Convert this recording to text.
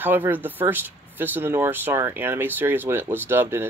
However, the first Fist of the North Star anime series, when it was dubbed in